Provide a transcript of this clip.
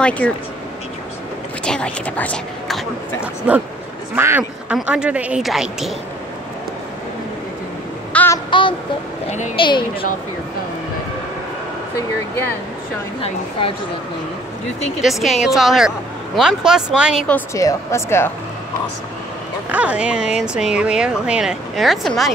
Like you're pretend like you're the person. Look, look, Mom, I'm under the age of 18. I'm under the I know you're doing it all for your phone, but so you're again showing how you fraudulently. Do you think it's Just kidding, it's all her. 1 + 1 = 2. Let's go. Awesome. Oh, yeah, we have earn some money.